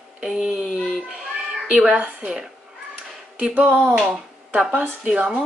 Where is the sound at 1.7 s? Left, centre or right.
Right.